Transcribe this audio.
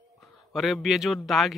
और अब ये जो दाग।